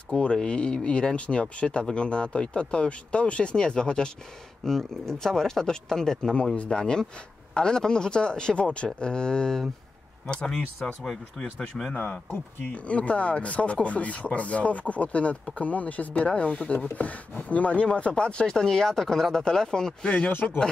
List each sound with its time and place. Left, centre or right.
0.1 s speech: left
6.3 s speech: left; by 11.4 s centre
11.9 s speech: left
12.7 s speech: left